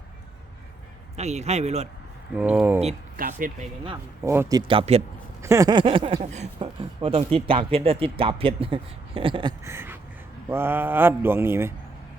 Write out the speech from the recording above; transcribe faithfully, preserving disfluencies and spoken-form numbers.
นางเอกให้ไปรถ โอ้ ติดกาบเพชรไปก็งาม โอ้ติดกาบเพชร ว่าต้องติดกากเพชรเด้อติดกาบเพชร ว้าดดวงนี้ไหม